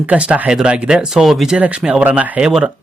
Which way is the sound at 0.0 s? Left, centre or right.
Right.